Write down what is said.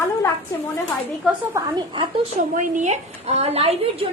ভালো লাগছে মনে হয়, because of আমি এত সময় নিয়ে লাইভের জন্য।